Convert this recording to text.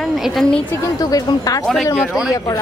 এটার নিচে কিন্তু এরকম টার্সেলের মতো ইয়ে করা।